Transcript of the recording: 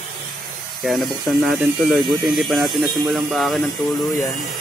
Kaya nabuksan natin tuloy. Buti hindi pa natin nasimulang baakin ng tuluyan.